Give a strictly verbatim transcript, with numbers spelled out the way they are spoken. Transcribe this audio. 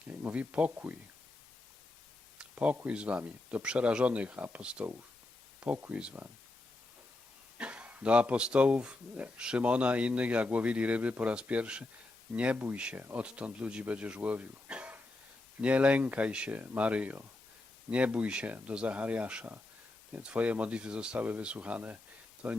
I mówi pokój. Pokój z wami. Do przerażonych apostołów. Pokój z wami. Do apostołów Szymona i innych, jak łowili ryby po raz pierwszy. Nie bój się, odtąd ludzi będziesz łowił. Nie lękaj się, Maryjo. Nie bój się, do Zachariasza. Twoje modlitwy zostały wysłuchane. To